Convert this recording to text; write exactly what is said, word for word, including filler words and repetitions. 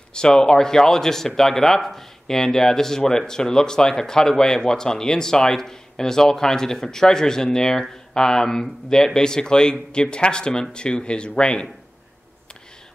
So archaeologists have dug it up, and uh, this is what it sort of looks like, a cutaway of what's on the inside, and there's all kinds of different treasures in there um, that basically give testament to his reign.